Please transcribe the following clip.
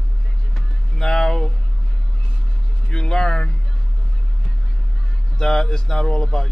Now you learn that it's not all about